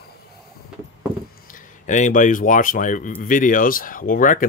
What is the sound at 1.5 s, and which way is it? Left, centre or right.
Speech, left.